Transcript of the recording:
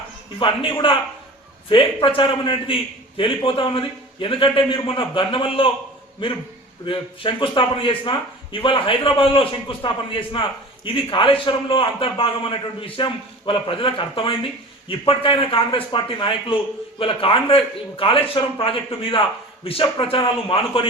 ఇవన్నీ కూడా ఫేక్ ప్రచారం అనేది తేలిపోతా ఉన్నది. ఎందుకంటే మీరు మొన్న గన్నవల్లో మీరు శంకుస్థాపన చేసిన, ఇవాళ హైదరాబాద్లో శంకుస్థాపన చేసిన, ఇది కాళేశ్వరంలో అంతర్భాగం అనేటువంటి విషయం వాళ్ళ ప్రజలకు అర్థమైంది. ఇప్పటికైనా కాంగ్రెస్ పార్టీ నాయకులు ఇవాళ కాళేశ్వరం ప్రాజెక్టు మీద విష ప్రచారాలు మానుకొని.